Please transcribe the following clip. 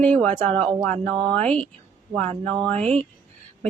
လေးကကျတော့ အဝါน้อย ဝါน้อย။ မ